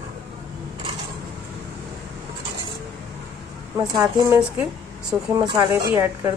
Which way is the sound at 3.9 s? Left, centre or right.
Centre.